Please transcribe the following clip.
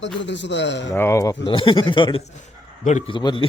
तरी सुद्धा. नाव आपलं धडकीच भरली.